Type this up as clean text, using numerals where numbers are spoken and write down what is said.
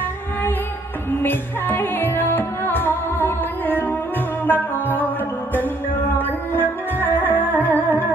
ไม่ใช่หลอก ถึงบางอ่อนจนนอนละเมอ